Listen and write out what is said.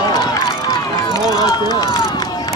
More right there.